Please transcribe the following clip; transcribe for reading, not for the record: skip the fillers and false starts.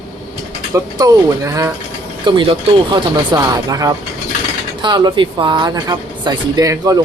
รถตู้นะฮะ ก็มีรถตู้เข้าธรรมศาสตร์นะครับ ถ้ารถไฟฟ้านะครับสายสีแดงก็ลง